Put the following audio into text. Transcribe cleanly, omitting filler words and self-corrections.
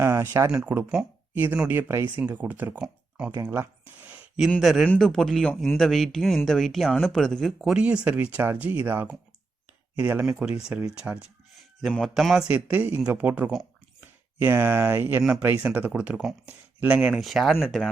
Share net கொடுப்போம். இதனுடைய price இங்கே கொடுத்துருக்கோம். ஓகேங்களா? இந்த ரெண்டு பொருளையும், இந்த வெயிட்டையும் இந்த வெயிட்டையும் அனுப்புறதுக்கு courier service charge இது ஆகும். இது எல்லாமே courier service charge. இது மொத்தமாக சேர்த்து இங்கே போட்டிருக்கோம், என்ன ப்ரைஸ்ன்றதை கொடுத்துருக்கோம். இல்லைங்க, எனக்கு ஷேர் நெட் வேணாம்.